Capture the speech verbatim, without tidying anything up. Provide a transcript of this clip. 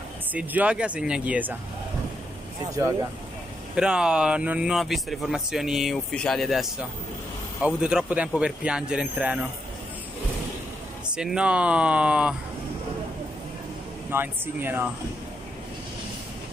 Se gioca, segna Chiesa. Se gioca. Però non, non ho visto le formazioni ufficiali adesso. Ho avuto troppo tempo per piangere in treno. Se no... No, Insigne no.